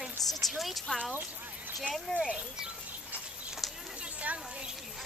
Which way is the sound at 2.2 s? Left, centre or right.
Centre.